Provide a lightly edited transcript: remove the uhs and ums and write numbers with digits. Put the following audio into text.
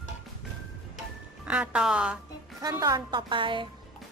อ่ะต่อขั้นตอนต่อไป